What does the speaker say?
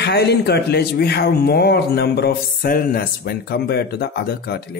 Hyaline cartilage, we have more number of cell nests when compared to the other cartilage.